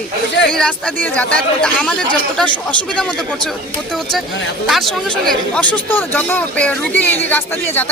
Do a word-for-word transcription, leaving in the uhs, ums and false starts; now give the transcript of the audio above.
এই রাস্তা দিয়ে যাতায়াত করতে আমাদের যতটা অসুবিধার মধ্যে পড়ছে পড়তে হচ্ছে, তার সঙ্গে সঙ্গে অসুস্থ যত রুগী এই রাস্তা দিয়ে যাতায়াত।